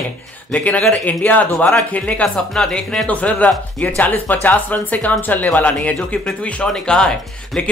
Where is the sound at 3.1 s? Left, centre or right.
Left.